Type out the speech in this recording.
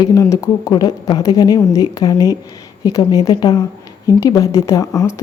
జరిగినందుకు కూడా బాధగానే ఉంది. కానీ ఇక మీదట ఇంటి బాధ్యత, ఆస్తుల.